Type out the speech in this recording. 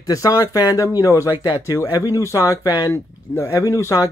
The Sonic fandom, you know, is like that too. Every new Sonic fan, you know, every new Sonic